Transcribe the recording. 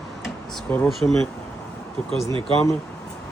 З хорошими показниками.